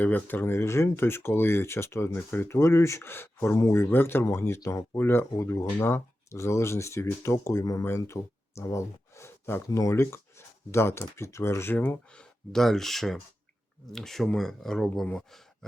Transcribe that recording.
Векторний режим, тобто коли частотний перетворювач формує вектор магнітного поля у двигуна в залежності від току і моменту на валу. Так, нолік, дата підтверджуємо. Далі, що ми робимо?